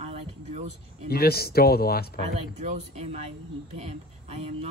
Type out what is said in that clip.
I like girls. You just stole the last part. I like girls and my pimp. I am not.